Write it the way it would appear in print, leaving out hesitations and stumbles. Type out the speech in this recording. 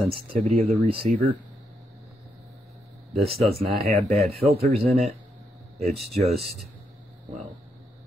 Sensitivity of the receiver. This does not have bad filters in it. It's just, well,